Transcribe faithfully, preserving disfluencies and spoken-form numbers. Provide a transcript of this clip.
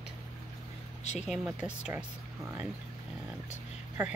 She came with this dress on, and her